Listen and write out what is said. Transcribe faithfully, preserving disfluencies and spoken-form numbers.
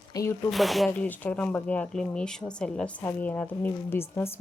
YouTube ಬಗ್ಗೆ ಆಗಲಿ, Instagram ಬಗ್ಗೆ ಆಗಲಿ, ಮೀಶೋ ಸೆಲ್ಲರ್ಸ್ ಆಗಿ ಏನಾದರೂ ನೀವು ಬಿಸ್ನೆಸ್.